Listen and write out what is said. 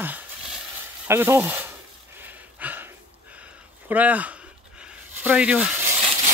아이고 더워. 보라야, 보라 이리 와.